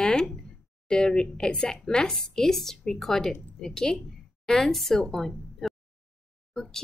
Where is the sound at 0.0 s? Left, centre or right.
Centre.